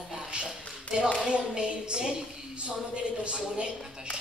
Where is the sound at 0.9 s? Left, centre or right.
Left.